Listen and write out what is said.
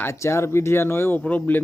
આ ચાર પીઢિયાનો એવો પ્રોબ્લેમ.